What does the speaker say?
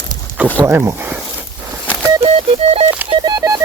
Копаємо.